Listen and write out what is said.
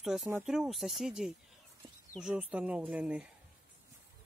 Что я смотрю, у соседей уже установлены.